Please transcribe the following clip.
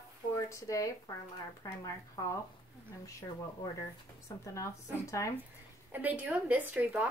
For today from our Primark haul. I'm sure we'll order something else sometime. And they do a mystery box.